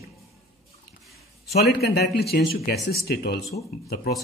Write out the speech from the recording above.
Solid can directly change to gaseous state also. The process.